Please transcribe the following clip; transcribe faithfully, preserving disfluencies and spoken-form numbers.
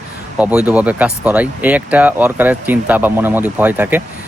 অবৈধভাবে কাজ করায়, এই একটা ওয়ার্কারের চিন্তা বা মনের মধ্যে ভয় থাকে।